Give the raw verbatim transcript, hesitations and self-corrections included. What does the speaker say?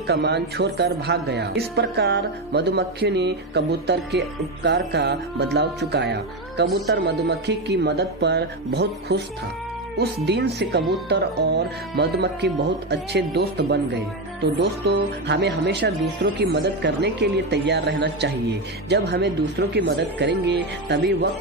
कमान छोड़कर भाग गया। इस प्रकार मधुमक्खी ने कबूतर के उपकार का बदला चुकाया। कबूतर मधुमक्खी की मदद पर बहुत खुश था। उस दिन से कबूतर और मधुमक्खी बहुत अच्छे दोस्त बन गए। तो दोस्तों, हमें हमेशा दूसरों की मदद करने के लिए तैयार रहना चाहिए। जब हमें दूसरों की मदद करेंगे तभी वक्त।